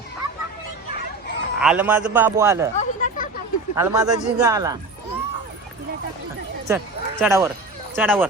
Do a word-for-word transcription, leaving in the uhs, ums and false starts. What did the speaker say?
आलं माझं बाबू आलं, आलं माझा झिंगा आला. चढ, चढावर चढावर.